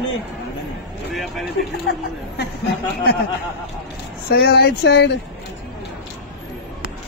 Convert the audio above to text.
सही, right side.